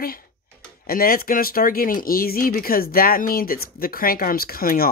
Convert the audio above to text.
And then it's going to start getting easy because that means the crank arm's coming off.